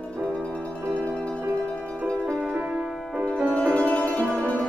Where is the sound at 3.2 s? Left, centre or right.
Centre.